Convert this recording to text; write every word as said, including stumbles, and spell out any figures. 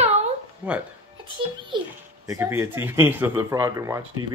No. What? A T V. It could be a T V so the frog can watch T V.